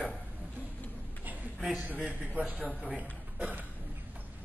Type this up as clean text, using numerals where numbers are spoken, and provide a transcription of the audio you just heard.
Please read the question to him.